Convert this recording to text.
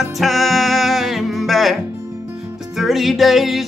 Time back to 30 days.